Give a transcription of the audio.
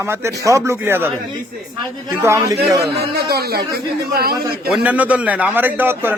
জামাতের সব লোক লিয়া যাবেন, কিন্তু আওয়ামী লীগ লিয়া যাবেন না। অন্যান্য দল নেন, আমার এক দাওয়াত করেন।